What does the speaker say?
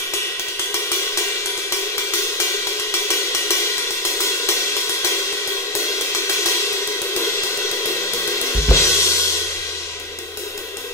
(no speech)